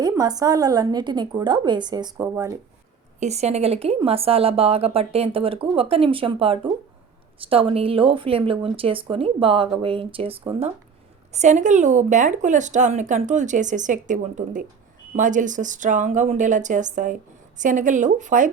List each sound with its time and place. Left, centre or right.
0.0 s a woman's voice: centre
3.2 s speech: right